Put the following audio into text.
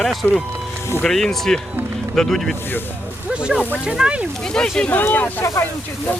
Агресору українці дадуть відпір. Ну що, починаємо? Підождіть, дівчата.